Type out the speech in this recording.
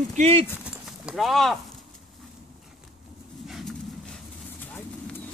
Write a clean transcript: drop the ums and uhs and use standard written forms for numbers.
Geht! Brav!